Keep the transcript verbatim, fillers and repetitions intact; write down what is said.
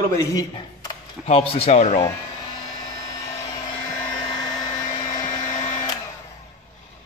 Little bit of heat helps this out at all.